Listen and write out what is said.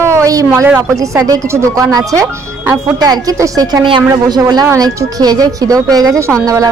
ওই মলের অপোজিট সাইডে কিছু দোকান আছে ফুটে আর কি, তো সেখানেই আমরা বসে বললাম অনেক কিছু খেয়ে যাই, খিদেও পেয়ে গেছে। সন্ধ্যাবেলা।